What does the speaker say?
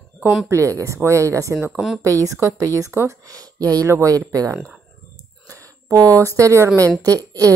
con pliegues. Voy a ir haciendo como pellizcos, pellizcos, y ahí lo voy a ir pegando. Posteriormente,